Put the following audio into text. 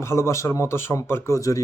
ভালোবাসার মতো সম্পর্কেও জড়িয়ে।